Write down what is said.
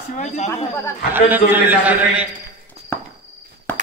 हातच जोडले जाणार नाही.